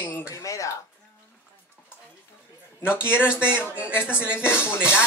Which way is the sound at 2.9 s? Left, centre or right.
Left.